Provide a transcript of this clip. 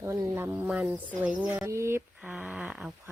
ต้นลำมันสวยงามค่ะเอา